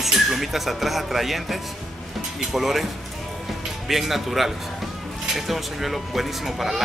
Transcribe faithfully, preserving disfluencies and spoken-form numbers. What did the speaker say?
Sus plumitas atrás atrayentes y colores bien naturales. Este es un señuelo buenísimo para la